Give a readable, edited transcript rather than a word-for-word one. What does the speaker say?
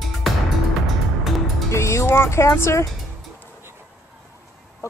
Do you want cancer?